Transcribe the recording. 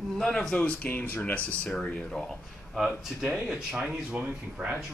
None of those games are necessary at all. Today, a Chinese woman can graduate.